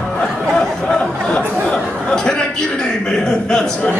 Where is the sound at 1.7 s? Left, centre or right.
Centre.